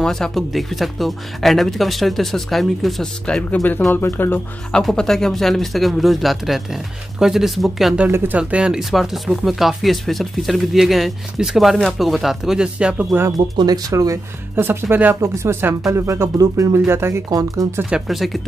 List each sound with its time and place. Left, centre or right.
0.0 s speech: centre
3.9 s speech: left
4.8 s speech: centre
8.4 s speech: centre
13.7 s speech: right
14.5 s speech: right
15.2 s speech: right
17.3 s speech: right
17.8 s speech: centre